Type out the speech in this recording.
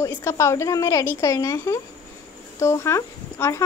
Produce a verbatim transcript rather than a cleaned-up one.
तो इसका पाउडर हमें रेडी करना है। तो हाँ, और हाँ।